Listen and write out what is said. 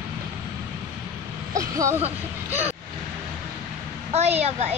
Oh iya, Pak.